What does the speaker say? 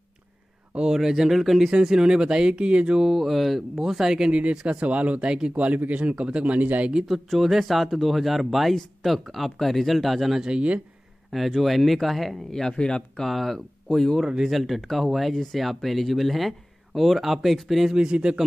और general conditions इन्होंने बताई कि ये जो बहुत सारे कैंडिडेट्स का सवाल होता है कि क्वालिफिकेशन कब तक मानी जाएगी, तो 14/7/2022 तक आपका रिज़ल्ट आ जाना चाहिए जो एमए का है या फिर आपका कोई और रिज़ल्ट अटका हुआ है जिससे आप एलिजिबल हैं, और आपका एक्सपीरियंस भी इसी तक।